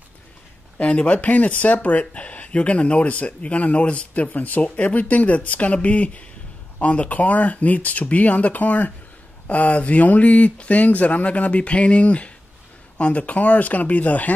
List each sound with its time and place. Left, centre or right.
0.7 s speech: left